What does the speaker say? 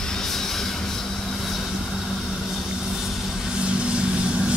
(no speech)